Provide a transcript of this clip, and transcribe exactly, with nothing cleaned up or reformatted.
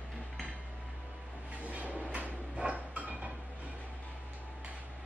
(no speech)